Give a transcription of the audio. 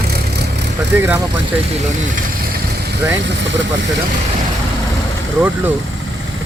ప్రతి గ్రామ పంచాయతీలోని డ్రైన్స్ శుభ్రపరచడం, రోడ్లు.